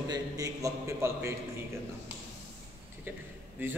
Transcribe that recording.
एक वक्त पे पल्पेट नहीं करना, ठीक है। रीज़न।